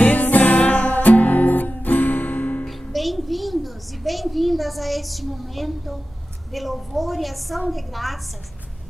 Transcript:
Bem-vindos e bem-vindas a este momento de louvor e ação de graças.